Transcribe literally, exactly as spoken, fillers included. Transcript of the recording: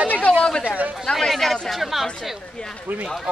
Let me go over there. Not right now. I got a picture of Mom too. Yeah. What do you mean?